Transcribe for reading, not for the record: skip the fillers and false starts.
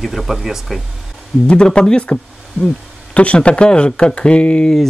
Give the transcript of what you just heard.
Гидроподвеской? Гидроподвеска точно такая же, как и